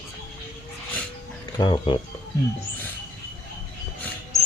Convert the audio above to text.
96 อืม